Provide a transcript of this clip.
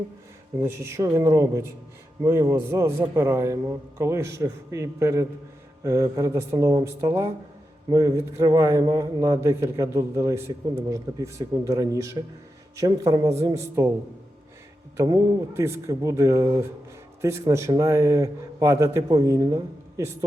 Значить, що він робить? Ми його запираємо. Коли шліф і перед остановом стола ми відкриваємо на декілька долей секунди, може, на пів секунди раніше, чим тормозим стол. Тому тиск починає падати повільно, і стол.